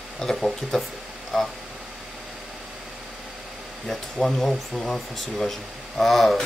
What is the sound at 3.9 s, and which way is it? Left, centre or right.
Speech, centre.